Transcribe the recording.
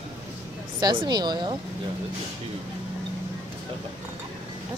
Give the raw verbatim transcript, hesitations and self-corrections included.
Sesame oil. Yeah, this is huge.